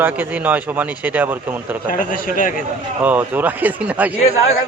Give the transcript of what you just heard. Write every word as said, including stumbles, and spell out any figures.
জোড়া কেজি নয়শো মানে সেটা আবার কেমন তোর কথা? সাড়ে চারশো টাকা কেজি। ও, জোড়া কেজি নয়শো।